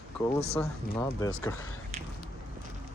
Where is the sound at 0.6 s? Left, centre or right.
Centre.